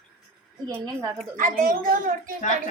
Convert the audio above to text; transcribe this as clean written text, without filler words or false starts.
ಈಗ ಹೆಂಗ್ ಹೆಂಗ್ ಆಗೋದು? ಅದ್ ಹೆಂಗ ನೋಡ್ತೀನಿ ತಡಿ.